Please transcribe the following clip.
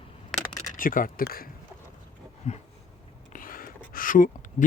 Çıkarttık. Şu.